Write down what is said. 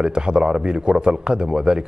الاتحاد العربي لكرة القدم، وذلك.